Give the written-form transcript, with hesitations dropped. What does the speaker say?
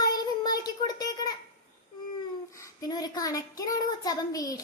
വിമ്മാക്കി കൊടുത്തേക്കണേ. പിന്നെ ഒരു കണക്കിനാണ് കൊച്ചാപ്പൻ വീട്ടിൽ.